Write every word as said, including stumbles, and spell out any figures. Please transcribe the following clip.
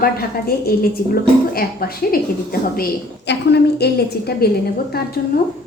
আবার ঢাকা দিয়ে এই লেচিগুলো কিন্তু এক পাশে রেখে দিতে হবে। এখন আমি এই লেচিটা বেলে নেব, তার জন্য।